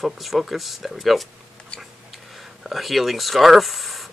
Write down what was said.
Focus, focus. There we go. A healing scarf.